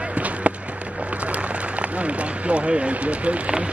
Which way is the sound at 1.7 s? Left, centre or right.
Right.